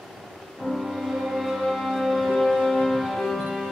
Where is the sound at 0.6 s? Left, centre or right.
Centre.